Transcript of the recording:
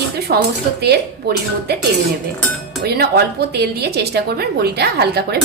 কিন্তু সমস্ত তেল বড়ির মধ্যে টেনে নেবে, ওই জন্য অল্প তেল দিয়ে চেষ্টা করবেন বড়িটা হালকা করে।